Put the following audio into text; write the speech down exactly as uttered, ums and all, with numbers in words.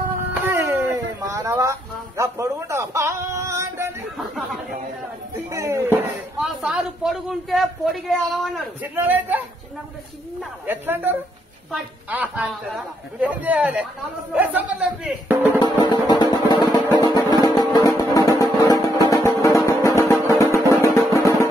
మానవ నా పొడుగుంటావా? మా సారు పొడుగుంటే పొడిగే అలవన్నాడు. చిన్నదైతే చిన్నగుంటే చిన్న ఎట్లా అంటారు? ఏం చేయాలి?